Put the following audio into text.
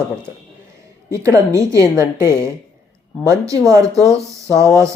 బాధపడతాడు. ఇక్కడ నీతి ఏంటంటే మంచివారితో సావాసం.